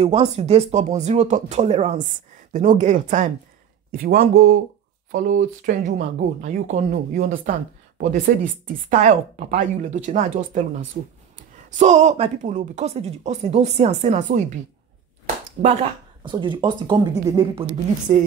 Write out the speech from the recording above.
Once you dey stubborn, zero tolerance, they no get your time. If you want go follow strange woman go, now you can't know, you understand? But they say this the style of Papa Yul Edochie, now I just tell una so. So my people, oh, because say Judy Austin don't see and say na so e be. Gbaga, and so Judy Austin come begin dey make people dey believe say.